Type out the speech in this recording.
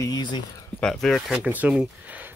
Easy, but very time consuming.